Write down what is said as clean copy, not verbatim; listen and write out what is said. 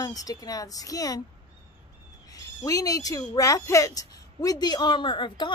Sticking out of the skin. We need to wrap it with the armor of God.